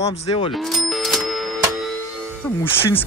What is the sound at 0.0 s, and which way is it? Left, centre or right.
Speech, centre.